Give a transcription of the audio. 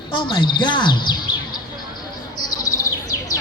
Oh my God!